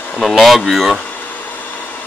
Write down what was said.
On the log viewer.